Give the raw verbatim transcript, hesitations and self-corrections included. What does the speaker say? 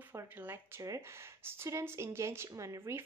For the lecture, students' engagement.